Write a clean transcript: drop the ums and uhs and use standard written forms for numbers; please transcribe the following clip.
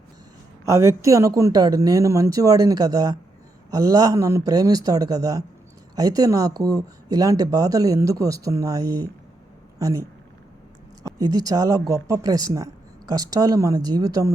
ఆ వ్యక్తి అనుకుంటాడు, నేను మంచివాడిని కదా, అల్లాహ్ నన్ను ప్రేమిస్తాడు కదా, అయితే నాకు ఇలాంటి బాధలు ఎందుకు వస్తున్నాయి అని. ఇది చాలా గొప్ప ప్రశ్న. కష్టాలు మన జీవితంలో.